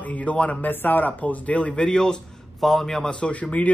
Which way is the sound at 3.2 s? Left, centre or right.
Left.